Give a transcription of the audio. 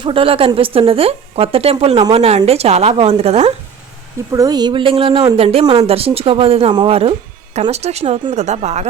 ఫోటోలో కనిపిస్తున్నది కొత్త టెంపుల్ నమూనా అండి. చాలా బాగుంది కదా. ఇప్పుడు ఈ బిల్డింగ్లోనే ఉందండి మనం దర్శించుకోబోతున్న అమ్మవారు. కన్స్ట్రక్షన్ అవుతుంది కదా, బాగా.